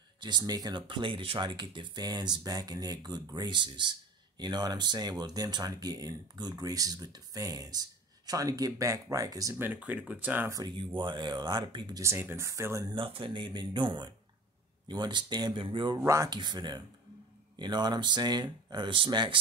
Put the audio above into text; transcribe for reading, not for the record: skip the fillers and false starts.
Just making a play to try to get the fans back in their good graces. You know what I'm saying? Well, them trying to get in good graces with the fans. Trying to get back right, because it's been a critical time for the URL. A lot of people just ain't been feeling nothing they've been doing. You understand? Been real rocky for them. You know what I'm saying? I heard Smack.